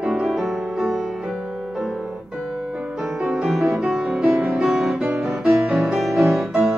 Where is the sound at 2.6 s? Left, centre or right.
Centre.